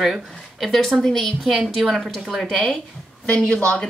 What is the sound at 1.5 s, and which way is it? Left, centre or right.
Speech, centre.